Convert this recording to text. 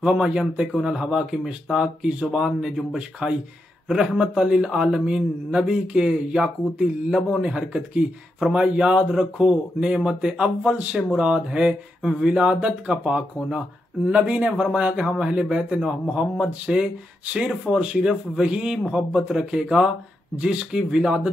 वमा यंतिकु अनिल हवा की मिस्दाक की ज़ुबान ने जुम्बिश खाई। रहमत लिल आलमीन नबी के याकूती लबों ने हरकत की। फरमाया याद रखो, नेमत अव्वल से मुराद है विलादत का पाक होना। नबी ने फरमाया कि हम अहले बैत मोहम्मद से सिर्फ और सिर्फ वही मोहब्बत रखेगा जिसकी विलादत।